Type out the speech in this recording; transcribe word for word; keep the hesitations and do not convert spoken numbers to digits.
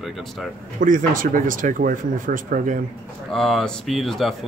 A good start. What do you think is your biggest takeaway from your first pro game? Uh, speed is definitely.